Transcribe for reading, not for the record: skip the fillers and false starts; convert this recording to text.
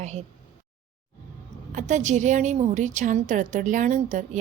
आहेत. आता जिरे आणि मोहरी छान तडतडल्यानंतर.